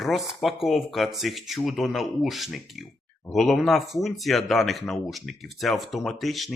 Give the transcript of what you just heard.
Розпаковка цих чудо-наушників. Головна функція даних наушників – це автоматичний